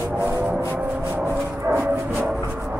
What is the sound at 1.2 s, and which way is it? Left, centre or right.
Dog, right.